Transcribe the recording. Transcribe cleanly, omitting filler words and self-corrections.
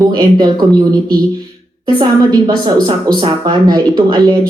Buong Intel community. Kasama din ba sa usap-usapan na itong alleged